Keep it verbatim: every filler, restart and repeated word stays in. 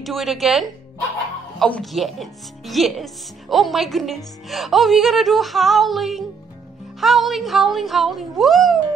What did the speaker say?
Do it again? Oh, yes, yes. Oh, my goodness. Oh, we're gonna do howling. Howling, howling, howling. Woo!